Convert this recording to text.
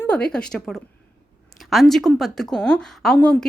ரொம்பவே கஷ்டப்படும். 5க்கும் 10க்கும் அவங்கவுங்க.